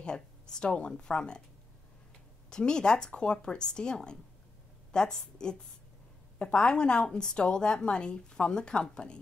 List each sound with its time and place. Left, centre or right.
0.0 s a woman's voice: centre
2.5 s a woman's voice: centre